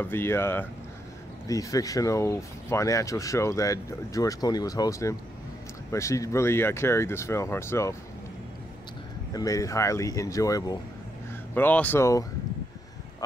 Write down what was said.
The fictional financial show that George Clooney was hosting. But she really carried this film herself and made it highly enjoyable. But also,